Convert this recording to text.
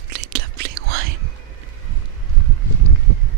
Lovely, lovely wine.